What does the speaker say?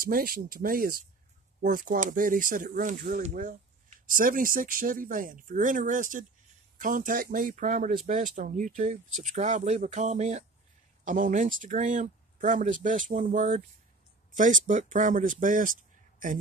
Transmission to me is worth quite a bit. He said it runs really well. 76 Chevy van. If you're interested, contact me, Primered is Best on YouTube. Subscribe, leave a comment. I'm on Instagram, Primered is Best, one word. Facebook, Primered is Best. And